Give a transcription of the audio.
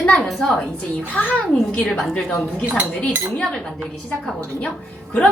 끝나면서 이제 이 화학 무기를 만들던 무기상들이 농약을 만들기 시작하거든요.